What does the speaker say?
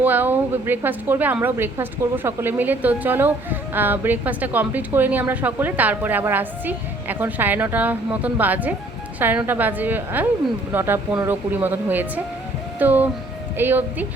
ও breakfast করবে, আমরাও breakfast করবো সকলে মিলে। তো চলো ব্রেকফাস্টটা কমপ্লিট করে নিই আমরা সকলে, তারপরে আবার আসছি। এখন 9:30 মতন বাজে, 9:30 বাজে, 9টা 15-20 মতন হয়েছে। তো এই অবধি।